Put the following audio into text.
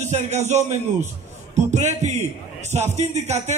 Τους εργαζόμενους που πρέπει σε αυτήν την κατεύθυνση.